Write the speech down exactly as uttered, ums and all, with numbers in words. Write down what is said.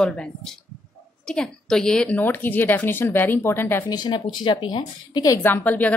ठीक है, तो ये नोट कीजिए definition, very important definition है, पूछी जाती है। ठीक है, एग्जाम्पल भी अगर।